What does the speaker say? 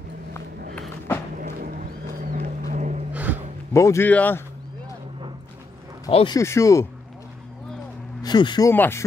Bom dia. Olha o chuchu. Chuchu, machu.